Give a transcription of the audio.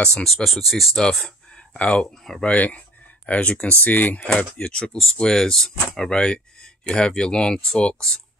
Some specialty stuff out, all right? As you can see, have your triple squares, all right? You have your long Torx.